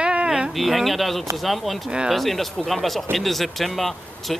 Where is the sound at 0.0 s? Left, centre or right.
Centre.